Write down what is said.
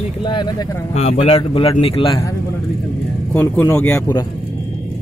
निकला है ना, देख रहा हूँ। हाँ, ब्लड निकला है, ब्लड निकल गया है, खून खून हो गया पूरा।